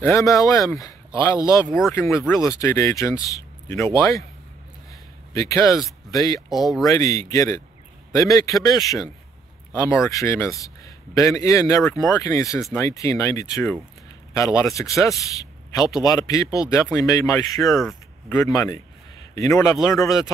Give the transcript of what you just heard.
MLM, I love working with real estate agents. You know why? Because they already get it. They make commission. I'm Mark Schamus. Been in network marketing since 1992. Had a lot of success, helped a lot of people, definitely made my share of good money. You know what I've learned over the